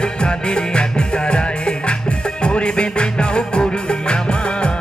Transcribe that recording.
সাদের এক তারায়, সুরে বেঁধে দাও গুরু আমার।